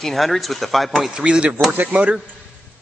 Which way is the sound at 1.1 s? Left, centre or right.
Centre.